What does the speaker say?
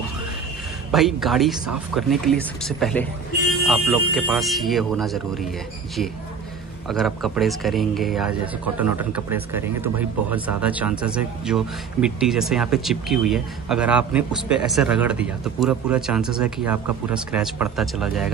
भाई गाड़ी साफ़ करने के लिए सबसे पहले आप लोग के पास ये होना ज़रूरी है। ये अगर आप कपड़े करेंगे या जैसे कॉटन वॉटन कपड़े करेंगे तो भाई बहुत ज़्यादा चांसेस है जो मिट्टी जैसे यहाँ पे चिपकी हुई है, अगर आपने उस पर ऐसे रगड़ दिया तो पूरा पूरा चांसेस है कि आपका पूरा स्क्रैच पड़ता चला जाएगा।